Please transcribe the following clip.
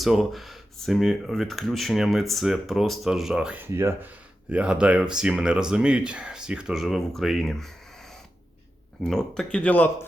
Цього з цими відключеннями це просто жах. Я гадаю, всі мене розуміють, всі, хто живе в Україні. Ну, от такі діла.